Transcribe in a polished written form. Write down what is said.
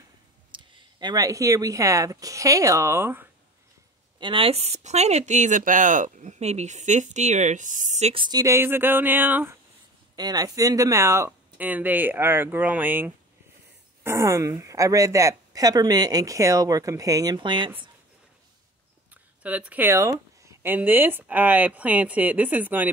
And right here we have kale. And I planted these about maybe 50 or 60 days ago now. And I thinned them out and they are growing. I read that peppermint and kale were companion plants. So that's kale. And this I planted, this is going to